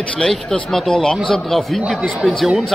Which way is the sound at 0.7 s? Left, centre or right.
Centre.